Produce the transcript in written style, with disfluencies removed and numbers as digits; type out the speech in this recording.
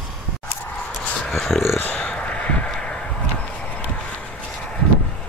There he is.